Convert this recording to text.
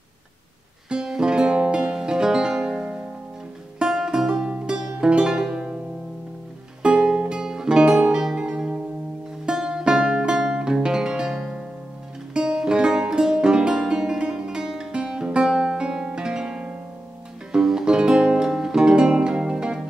(no speech)